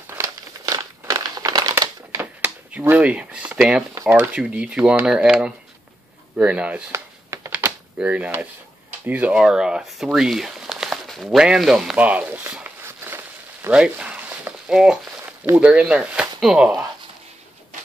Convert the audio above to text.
Did you really stamp R2-D2 on there, Adam? Very nice. Very nice. These are three random bottles, right? Oh, ooh, they're in there. Oh.